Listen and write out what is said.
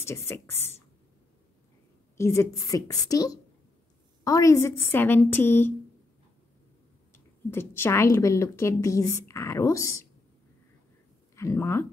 66. Is it 60 or is it 70? The child will look at these arrows and mark.